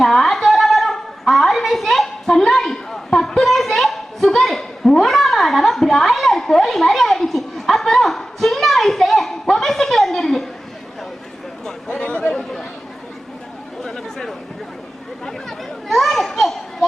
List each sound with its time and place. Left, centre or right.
0.0 s a sound: centre
11.9 s chatter: left
12.3 s chatter: centre
13.8 s chatter: centre
15.3 s children playing: centre